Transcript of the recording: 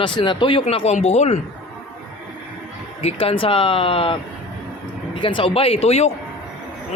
Natuyok na ko ang Bohol. Gikan sa Ubay, tuyok.